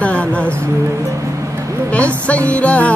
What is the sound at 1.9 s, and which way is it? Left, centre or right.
Music, centre.